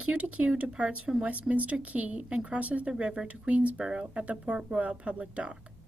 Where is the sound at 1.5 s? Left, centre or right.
Right.